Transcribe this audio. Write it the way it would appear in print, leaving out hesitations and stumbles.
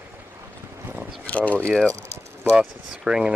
It's probably, yeah, lost its spring and